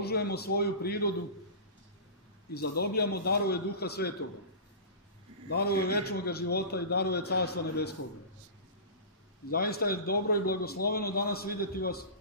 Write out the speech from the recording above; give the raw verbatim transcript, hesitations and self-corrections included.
Zaoružujemo svoju prirodu i zadobijamo darove Duha Svetoga, darove večnoga života i darove Carstva Nebeskoga. Zaista je dobro i blagosloveno danas videti vas.